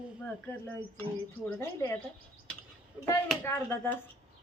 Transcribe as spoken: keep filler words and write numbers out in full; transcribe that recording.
भाकर लावायचे, थोडं राहिलंय आता, जाईन एक अर्धा तास.